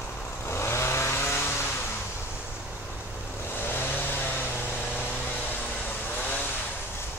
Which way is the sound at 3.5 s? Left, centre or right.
Left.